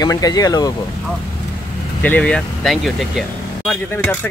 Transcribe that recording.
Recommend कीजिएगा लोगों को। हाँ। चलिए भैया, thank you, take care. हमारे जितने भी दर्शक।